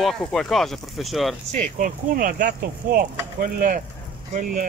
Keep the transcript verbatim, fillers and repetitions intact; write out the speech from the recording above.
Fuoco qualcosa, professore? Sì, qualcuno ha dato fuoco, quel, quel.